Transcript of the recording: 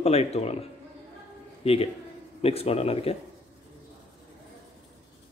Light ತೊಗೊಳ್ಳೋಣ, ಹೀಗೆ mix ಮಾಡೋಣ ಅದಕ್ಕೆ.